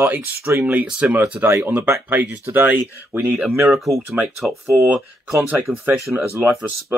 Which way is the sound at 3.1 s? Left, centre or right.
Right.